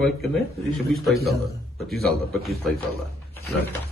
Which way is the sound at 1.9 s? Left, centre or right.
Centre.